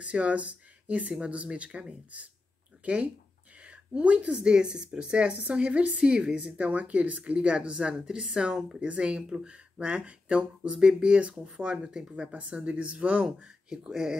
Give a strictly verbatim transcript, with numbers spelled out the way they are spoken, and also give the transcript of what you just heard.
Ansiosos em cima dos medicamentos, ok? Muitos desses processos são reversíveis, então aqueles ligados à nutrição, por exemplo, né? Então, os bebês, conforme o tempo vai passando, eles vão é,